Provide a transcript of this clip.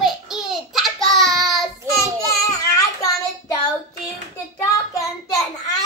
Eat tacos. And then I gonna go to the dog, and then I.